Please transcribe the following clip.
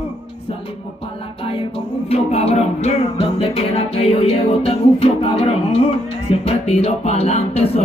Salimos pa' la calle con un flow cabrón. Donde quiera que yo llego tengo un flow cabrón. Siempre tiro pa'lante, soy.